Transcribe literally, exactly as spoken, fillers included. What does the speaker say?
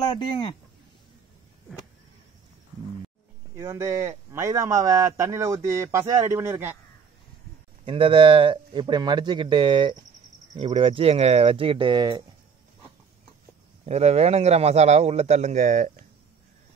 இது வந்து மைதா மாவை தண்ணியில் ஊற்றி பசையாக ரெடி பண்ணியிருக்கேன். இந்த இதை இப்படி மடிச்சுக்கிட்டு இப்படி வச்சு எங்க வச்சுக்கிட்டு இதில் வேணுங்கிற மசாலாவை உள்ளே தள்ளுங்க.